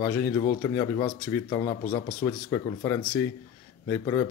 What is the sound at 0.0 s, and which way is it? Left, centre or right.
Speech, centre.